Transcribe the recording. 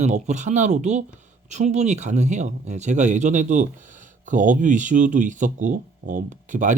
어플 하나로도 충분히 가능해요. 예, 제가 예전에도 그 어뷰 이슈도 있었고, 이렇게 말이